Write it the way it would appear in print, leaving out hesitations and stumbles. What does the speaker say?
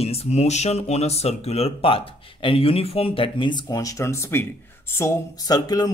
Means motion on a circular path, and uniform, that means constant speed. So circular